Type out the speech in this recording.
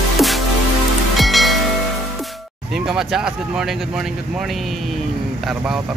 Team Kamatyas, good morning, good morning, good morning. Trabaho,